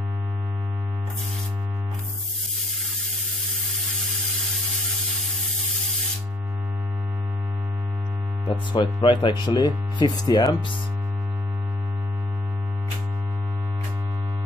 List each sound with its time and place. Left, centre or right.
8.5 s hum: centre
10.2 s speech: centre